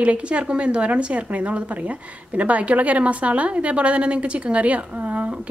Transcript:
ഇതിലേക്ക് ചേർക്കുമ്പോൾ എന്തോരമാണ് ചേർക്കണേന്നുള്ളത് പറയുക. പിന്നെ ബാക്കിയുള്ള ഗരം മസാല ഇതേപോലെ തന്നെ നിങ്ങൾക്ക് ചിക്കൻ കറിയോ.